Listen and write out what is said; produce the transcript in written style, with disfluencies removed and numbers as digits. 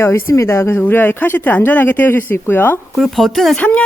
있습니다. 그래서 우리 아이 카시트 안전하게 태우실 수 있고요. 그리고 버튼은 3열.